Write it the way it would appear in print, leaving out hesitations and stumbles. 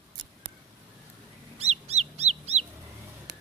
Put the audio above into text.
(no speech)